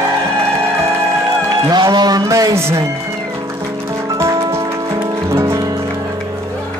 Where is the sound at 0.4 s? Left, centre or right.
Right.